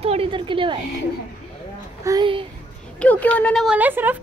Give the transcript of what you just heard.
थोड़ी देर के लिए बैठे, क्योंकि उन्होंने बोला सिर्फ।